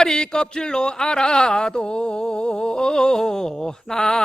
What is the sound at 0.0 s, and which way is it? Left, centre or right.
Speech, centre.